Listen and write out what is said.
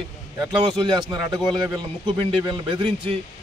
ఎట్లా వసూలు చేస్తున్నారు అడ్డగోలుగా వీళ్ళని ముక్కుబిండి వీళ్ళని బెదిరించి.